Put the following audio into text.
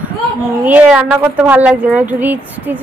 ইয়ে রান্না করতে ভালো লাগছে না, একটু রিচ টিচ।